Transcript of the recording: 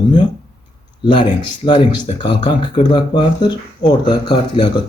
Bulunuyor? Larynx. Larynx'te kalkan kıkırdak vardır. Orada cartilago.